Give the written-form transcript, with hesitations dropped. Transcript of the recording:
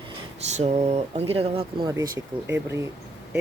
So, ang ginagawa ko, mga besi ko, every